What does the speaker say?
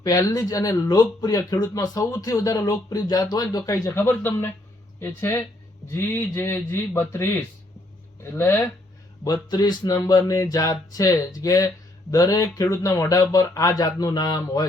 પહેલી જ અને લોકપ્રિય, ખેડૂતમાં સૌથી વધારે લોકપ્રિય જાત હોય ને તો કઈ છે ખબર છે તમને? એ છે GJG 32. એટલે 32 નંબરની જાત છે કે દરેક ખેડૂતના મોઢા પર આ જાતનું નામ હોય.